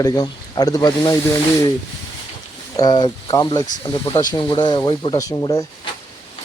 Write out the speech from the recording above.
கிடைக்கும். அடுத்து பார்த்திங்கன்னா இது வந்து காம்ப்ளெக்ஸ், அந்த பொட்டாசியம் கூட ஒயிட் பொட்டாசியம் கூட.